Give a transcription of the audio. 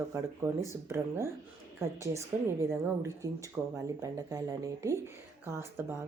కడుక్కొని శుభ్రంగా కట్ చేసుకొని ఈ విధంగా ఉడికించుకోవాలి. బెండకాయలు అనేటి కాస్త బాగా.